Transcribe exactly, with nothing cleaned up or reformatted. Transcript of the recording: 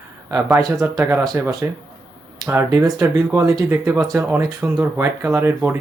বাইশ হাজার টাকার আশেপাশে। আর ডিভাইসটার বিল্ড কোয়ালিটি দেখতে পাচ্ছেন, অনেক সুন্দর হোয়াইট কালারের বডি।